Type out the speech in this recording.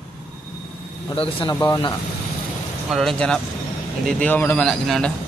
Ondo ge seno baona. Ondo chanab didi ho mede mena kina onde.